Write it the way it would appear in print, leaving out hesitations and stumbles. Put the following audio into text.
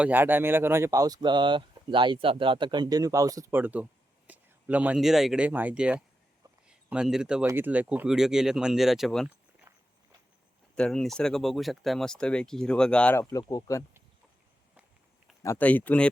ह्या टायमिंगला खरं म्हणजे पाऊस जायचा, तर आता कंटिन्यू पाऊसच पडतो. आपलं मंदिर आहे इकडे, माहिती आहे. मंदिर तर बघितलं आहे, खूप व्हिडिओ केलेत मंदिराचे पण. तर निसर्ग बघू शकताय, मस्तपैकी हिरवगार आपलं कोकण. आता इथून हे.